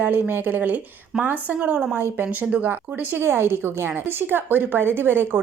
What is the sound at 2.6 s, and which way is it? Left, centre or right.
Speech, right.